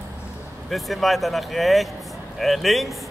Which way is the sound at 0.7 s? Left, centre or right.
Centre.